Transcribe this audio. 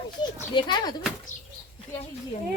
દેખાય હતું. બેસી ગઈ.